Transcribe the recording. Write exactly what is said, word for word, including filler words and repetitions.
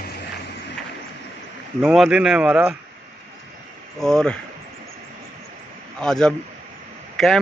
नौवां दिन है हमारा और आज अब कैंप।